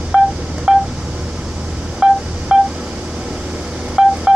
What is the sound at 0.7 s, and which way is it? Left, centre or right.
Telephone dialing, right.